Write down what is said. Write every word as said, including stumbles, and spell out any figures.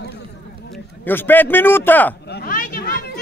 Još pet minuta! Ajde, momci!